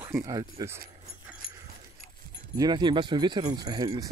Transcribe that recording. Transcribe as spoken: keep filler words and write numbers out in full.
Alt ist. Je nachdem, was für Witterungsverhältnisse.